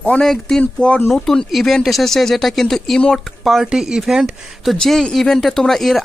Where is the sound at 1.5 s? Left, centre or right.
Centre.